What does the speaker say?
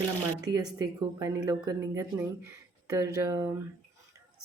त्याला माती असते खूप आणि लवकर निघत नाही. तर.